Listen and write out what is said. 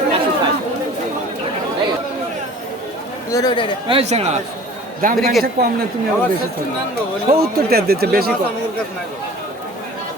এই শোনা, দাম মানুষে কম না, তুমি আবার বেশি 70 টাকা দিচ্ছে, বেশি কম।